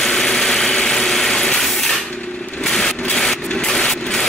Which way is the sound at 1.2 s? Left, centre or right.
Left.